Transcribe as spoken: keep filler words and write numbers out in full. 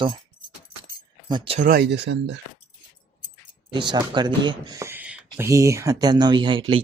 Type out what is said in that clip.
તો મચ્છરો આવી જશે અંદર. એ સાફ કરી દઈએ પછી. અત્યારે નવી હોય એટલે.